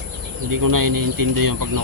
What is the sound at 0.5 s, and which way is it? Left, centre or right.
A man's voice, right.